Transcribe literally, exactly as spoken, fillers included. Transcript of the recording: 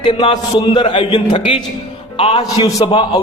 તેમના સુંદર આયોજન થકી જ આ શિવસભા.